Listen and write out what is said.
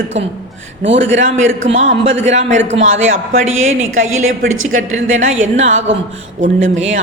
இருக்கும்? 100 கிராம் இருக்குமா? 50 கிராம் இருக்குமா? அதை அப்படியே நீ கையிலே பிடிச்சு கட்டிருந்தேன்னா என்ன ஆகும்? ஒன்றுமே.